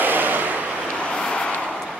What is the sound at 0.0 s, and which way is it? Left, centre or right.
Vehicle, right.